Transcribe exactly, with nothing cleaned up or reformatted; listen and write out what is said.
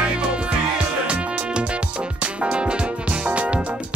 Same old feeling.